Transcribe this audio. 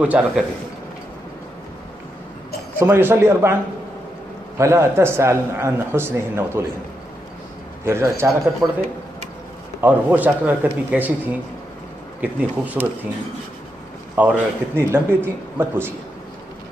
वो चार रकअतें थी। सुम्मा युसल्ली अर्बअन फला तसअल अन हुस्निहिन्न व तूलिहिन्न, फिर चार रकअत पढ़ते और वो चार रकअत भी कैसी थी, कितनी खूबसूरत थी और कितनी लंबी थी, मत पूछिए।